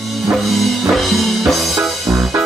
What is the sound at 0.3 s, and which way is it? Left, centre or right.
Music, centre.